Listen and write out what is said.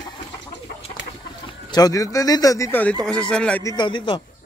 So, dito, dito, dito, dito ka sa sunlight. Dito, dito.